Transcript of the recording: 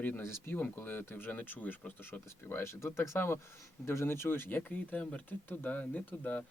Зі співом, коли ти вже не чуєш просто, що ти співаєш. І тут так само ти вже не чуєш, який тембр, ти туди, не туди.